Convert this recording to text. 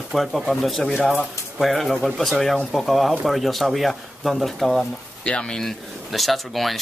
Cuerpo, cuando él se viraba, pues los golpes se veían un poco abajo, pero yo sabía dónde le estaba dando. Yeah, I mean, the shots were going.